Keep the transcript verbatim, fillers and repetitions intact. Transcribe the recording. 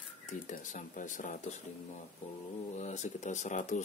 Tidak sampai seratus lima puluh, sekitar seratus.